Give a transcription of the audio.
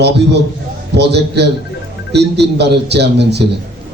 অভিভাবক প্রজেক্টের তিনবারের চেয়ারম্যান ছিলেন।